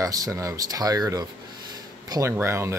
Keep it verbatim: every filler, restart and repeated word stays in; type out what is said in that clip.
And I was tired of pulling around.